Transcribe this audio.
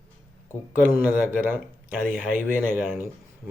కుక్కలు ఉన్న దగ్గర అది హైవేనే కానీ.